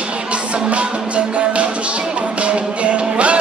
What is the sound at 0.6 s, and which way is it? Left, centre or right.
Music, right.